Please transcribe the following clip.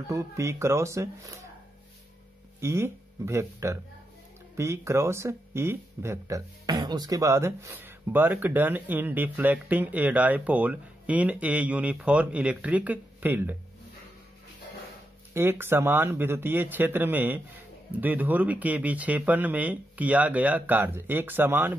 To P cross E vector, P cross E vector. उसके बाद work done in deflecting a dipole in a uniform electric field, एक समान विद्युतीय क्षेत्र में द्विध्रुव के विक्षेपण में किया गया कार्य, एक समान।